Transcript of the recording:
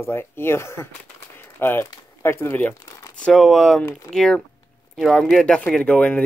Was like, ew. Alright, back to the video. So, here, you know, I'm definitely gonna go into